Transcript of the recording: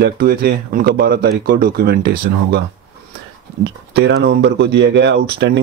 Select हुए थे, उनका 12 तारीख को डॉक्यूमेंटेशन होगा। 13 नवंबर को दिया गया आउटस्टैंडिंग।